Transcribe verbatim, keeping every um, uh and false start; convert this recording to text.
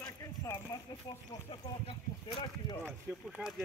Quem sabe, mas se eu fosse você, eu colocar a porteira aqui, ó. Ó, se eu puxar.